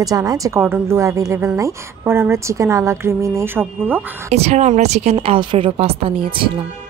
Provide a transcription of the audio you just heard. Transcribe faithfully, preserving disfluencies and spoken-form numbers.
জানায় যে cordon blue available নাই। পরে আমরা চিকেন আলা ক্রিমি নেই সবগুলো। এছাড়া আমরা chicken Alfredo pasta নিয়েছিলাম।